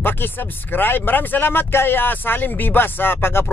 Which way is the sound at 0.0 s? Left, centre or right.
Left.